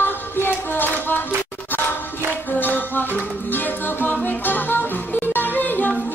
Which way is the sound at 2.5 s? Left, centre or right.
Left.